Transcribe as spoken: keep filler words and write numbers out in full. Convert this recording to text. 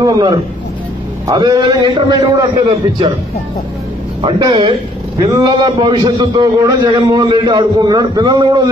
ఉన్నారు. అదేవిధంగా ఇంటర్మీడియట్ కూడా అట్లే తప్పించారు. అంటే పిల్లల భవిష్యత్తుతో కూడా జగన్మోహన్ రెడ్డి ఆడుకుంటున్నాడు. పిల్లల్ని కూడా.